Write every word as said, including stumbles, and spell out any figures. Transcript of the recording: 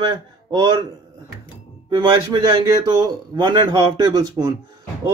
है और पैमाइश में जाएंगे तो one and half table spoon.